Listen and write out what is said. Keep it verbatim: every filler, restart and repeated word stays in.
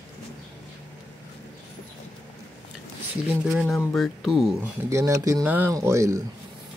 Cylinder number two. Lagyan natin ng oil.